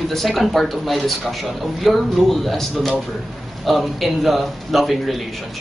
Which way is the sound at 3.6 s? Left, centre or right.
Centre.